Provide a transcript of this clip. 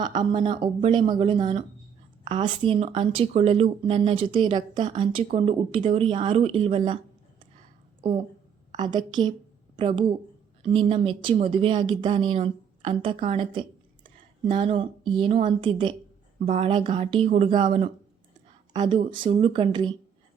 ಅಮ್ಮನ ಒಬ್ಬಳೇ ಮಗಳು ನಾನು. ಆಸ್ತಿಯನ್ನು ಹಂಚಿಕೊಳ್ಳಲು ನನ್ನ ಜೊತೆ ರಕ್ತ ಹಂಚಿಕೊಂಡು ಹುಟ್ಟಿದವರು ಯಾರೂ ಇಲ್ವಲ್ಲ. ಓ, ಅದಕ್ಕೆ ಪ್ರಭು ನಿನ್ನ ಮೆಚ್ಚಿ ಮದುವೆ ಆಗಿದ್ದಾನೇನೋ ಅಂತ ಕಾಣುತ್ತೆ. ನಾನು ಏನೋ ಅಂತಿದ್ದೆ, ಭಾಳ ಘಾಟಿ ಹುಡುಗ ಅವನು. ಅದು ಸುಳ್ಳು ಕಣ್ರೀ.